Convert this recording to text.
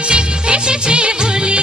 এসেছে হোলি।